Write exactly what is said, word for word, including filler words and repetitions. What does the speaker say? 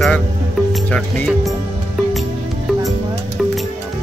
Chutney.